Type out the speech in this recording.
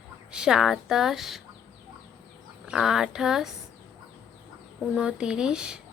27, 28, 29।